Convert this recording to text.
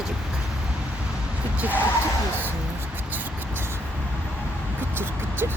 Kıçır kıçır yesinler. Kıçır kıçır. Kıçır kıçır.